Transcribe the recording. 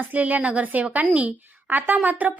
असलेल्या नगरसेवकांनी आता मात्र.